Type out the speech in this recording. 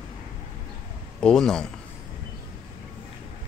Ou não.